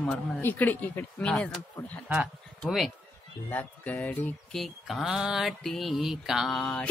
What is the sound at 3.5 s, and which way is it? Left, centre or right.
Speech, left.